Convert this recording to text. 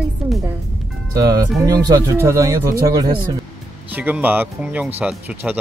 있습니다. 자, 홍룡사 주차장에 도착을 했습니다. 지금 막 홍룡사 주차장.